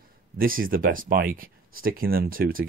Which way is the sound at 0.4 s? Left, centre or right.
Right.